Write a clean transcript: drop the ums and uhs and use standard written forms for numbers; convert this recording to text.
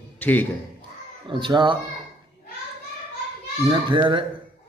ठीक है। अच्छा, ये फिर।